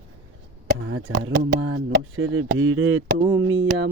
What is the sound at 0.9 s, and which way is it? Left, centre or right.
Speech, right.